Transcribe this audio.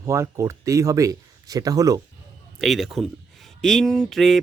ব্যবহার করতেই হবে, সেটা হলো এই দেখুন, ইনট্রে।